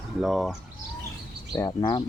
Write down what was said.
รอไปอาบน้ำ